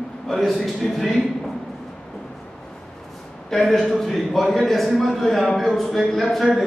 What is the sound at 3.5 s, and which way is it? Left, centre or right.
A man's voice, centre.